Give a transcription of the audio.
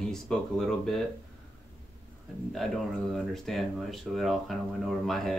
He spoke a little bit. I don't really understand much, so it all kind of went over my head.